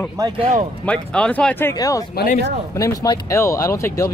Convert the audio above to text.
Mike L. Mike. Oh, that's why I take L's. My name is Mike L. I don't take W's.